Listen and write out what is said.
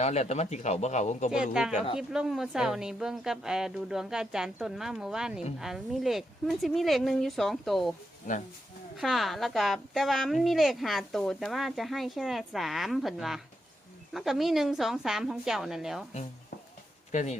เนาะแล้วแต่มันสิเข้าบ่เข้าผมก็บ่ เจ๊ตัง รู้คือกัน เอาคลิปลงมื้อเช้านี่เบิ่งกับดูดวงกับอาจารย์ต้นมาเมื่อวานนี่มีเลขมันสิมีเลขหนึ่งอยู่สองโตว นะ ค่ะ แล้วก็แต่ว่ามันมีเลขห้าโตวแต่ว่าจะให้แค่สามเพิ่นว่า มันก็มีหนึ่งสองสามของเจ้านั่นแหล้ว อืมก็นี่